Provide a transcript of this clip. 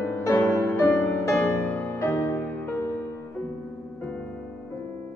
(no speech)